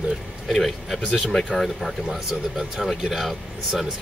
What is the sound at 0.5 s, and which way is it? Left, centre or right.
Speech, centre.